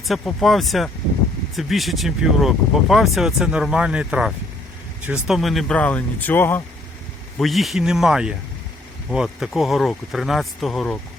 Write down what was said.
Це попався, це більше, ніж півроку. Попався оце нормальний трафік. Через то ми не брали нічого, бо їх і немає. От, такого року, 13-го року.